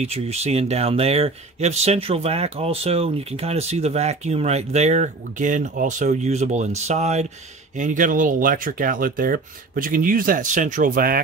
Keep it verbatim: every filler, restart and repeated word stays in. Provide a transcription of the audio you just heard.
Feature you're seeing down there. You have central vac also, and you can kind of see the vacuum right there. Again, also usable inside. And you got a little electric outlet there, but you can use that central vac.